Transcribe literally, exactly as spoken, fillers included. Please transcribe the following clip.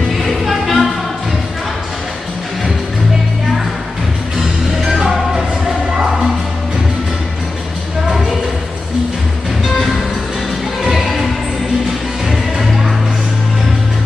Beautiful. Now come to the front. Bend down. Prop yourself up. Slowly. And again. Relax.